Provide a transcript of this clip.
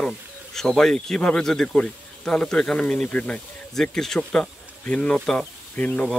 কারণ সবাই একইভাবে যদি করি তাহলে তো এখানে বেনিফিট নাই। যে কৃষকটা ভিন্নভাবে।